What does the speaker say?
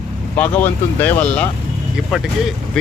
భగవంతుని దయ వల్ల ఇప్పటికీ.